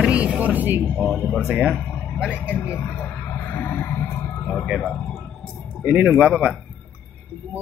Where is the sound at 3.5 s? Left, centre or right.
Left.